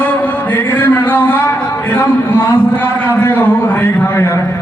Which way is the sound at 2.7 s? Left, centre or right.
Left.